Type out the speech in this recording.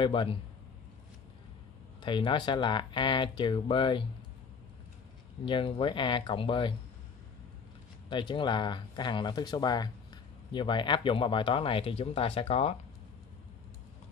Bình thì nó sẽ là A trừ B nhân với A cộng B. Đây chính là cái hằng đẳng thức số 3. Như vậy áp dụng vào bài toán này thì chúng ta sẽ có.